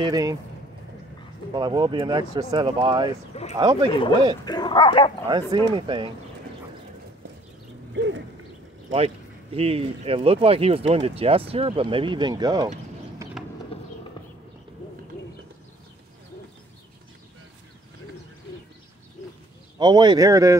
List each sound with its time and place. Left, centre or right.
0.0 s speech: centre
1.5 s speech: centre
4.5 s speech: centre
5.3 s speech: centre
7.9 s a sound: right
9.6 s speech: right
13.4 s a sound: centre
19.8 s speech: centre